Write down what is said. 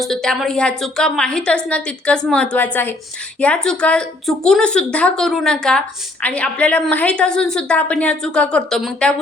त्यामुळे ह्या चुका माहीत असणं तितकंच महत्त्वाचं आहे. ह्या चुका चुकूनसुद्धा करू नका आणि आपल्याला माहीत असूनसुद्धा आपण ह्या चुका करतो, मग त्या.